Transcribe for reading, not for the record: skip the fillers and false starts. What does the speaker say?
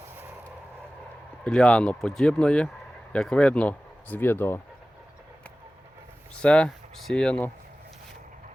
Ліаноподібної. Як видно з відео, все всіяно.